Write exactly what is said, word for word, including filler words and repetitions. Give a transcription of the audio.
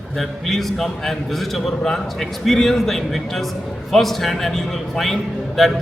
That please come and visit our branch, experience the Invictus firsthand, and you will find that.